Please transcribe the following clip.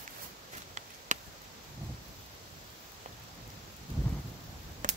(no speech)